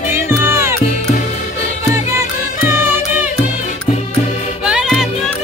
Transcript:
Vinagre, devagar, devagarinho, para a tua.